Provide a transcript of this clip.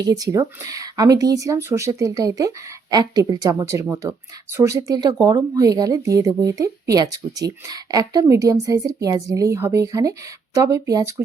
লেগেছিল। আমি দিয়েছিলাম সর্ষের তেলটা এতে 1 টেবিল চামচের মতো। সর্ষের তেলটা গরম হয়ে গেলে দিয়ে দেবো এতে পেঁয়াজ কুচি। একটা মিডিয়াম সাইজের পেঁয়াজ নিলেই হবে এখানে। তবে পেঁয়াজ কুচি।